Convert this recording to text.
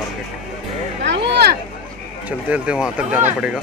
चलते चलते वहाँ तक जाना पड़ेगा।